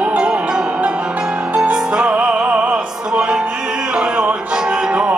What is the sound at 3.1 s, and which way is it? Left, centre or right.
Music, centre.